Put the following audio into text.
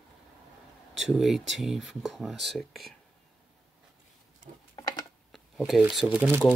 218 from Classic. Okay, so we're gonna go